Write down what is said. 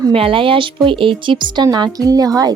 মেলায় আসবো, এই চিপসটা না কিনলে হয়।